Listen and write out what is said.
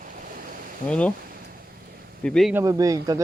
Ano? Bibig na bibig.